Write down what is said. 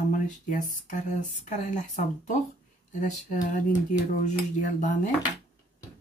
عمريش ديال السكر، السكر على حساب الذوق. علاش غادي نديرو جوج ديال دانيت.